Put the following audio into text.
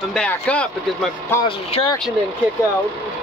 Back up because my positive traction didn't kick out.